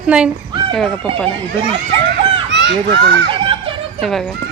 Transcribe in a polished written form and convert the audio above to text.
नाही ना. हे बघा पप्पाला. उधर ही ये देखो. हे बघा.